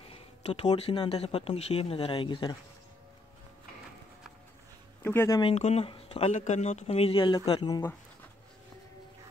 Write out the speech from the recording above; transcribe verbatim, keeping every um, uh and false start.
तो थोड़ी सी ना अंदर से पत्तों की शेप नज़र आएगी ज़रा, क्योंकि अगर मैं इनको ना तो अलग करना हो तो मैं ईजी अलग कर लूँगा।